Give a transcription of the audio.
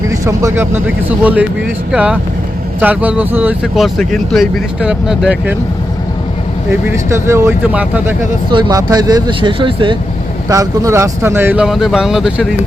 Bridge সম্পর্কে আপনাদের কিছু বলি। এই ব্রিজটা 4-5 বছর হয়েছে করছে, কিন্তু এই ব্রিজটার আপনার দেখেন, এই ব্রিজটা যে ওই যে মাথা দেখা যাচ্ছে, ওই মাথায় যে শেষ হয়েছে তার কোনো রাস্তা নাই। এগুলো আমাদের বাংলাদেশের।